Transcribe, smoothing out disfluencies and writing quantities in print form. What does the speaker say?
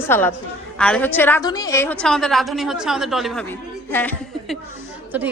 সালাদ। আর হচ্ছে রাঁধুনি, এই হচ্ছে আমাদের রাঁধুনি, হচ্ছে আমাদের ডলি ভাবি। হ্যাঁ, তো ঠিক।